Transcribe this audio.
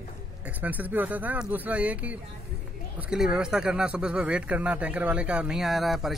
Expenses भी होता था और दूसरा ये कि उसके लिए व्यवस्था करना, सुबह सुबह वेट करना, टैंकर वाले का नहीं आ रहा है।